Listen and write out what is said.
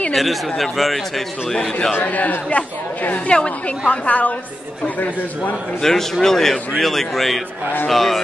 It is, they're very tastefully done. Yeah. You know, with the ping pong paddles. There's really a really great